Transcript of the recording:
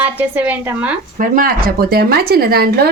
మార్చేసేవేంటమ్మా? మరి మార్చకపోతే అమ్మా, చిన్న దాంట్లో.